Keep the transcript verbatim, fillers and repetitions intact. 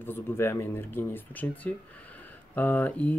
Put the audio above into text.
Възобновяеми енергийни източници. А, и